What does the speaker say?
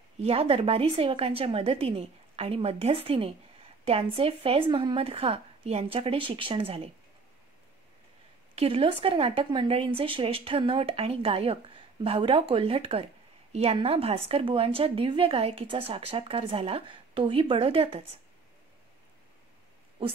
या दरबारी सेवकांच्या मदतीने आणि मध्यस्थीने त्यांचे फैज महम्मद खां यांच्याकडे शिक्षण झाले. किर्लोस्कर नाटक मंडळींचे श्रेष्ठ नट आणि गायक भाऊराव कोल्हटकर यांना भास्कर बुवांच्या दिव्य गायकीचा साक्षात्कार झाला, तोही बडोद्यातच.